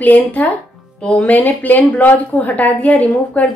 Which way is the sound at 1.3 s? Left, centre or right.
Left.